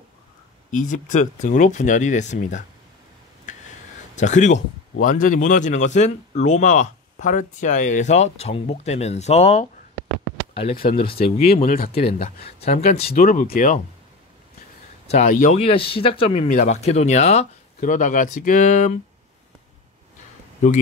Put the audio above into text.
이집트 등으로 분열이 됐습니다. 자, 그리고 완전히 무너지는 것은 로마와 파르티아에 의해서 정복되면서 알렉산드로스 제국이 문을 닫게 된다. 잠깐 지도를 볼게요. 자, 여기가 시작점입니다. 마케도니아. 그러다가 지금 여기.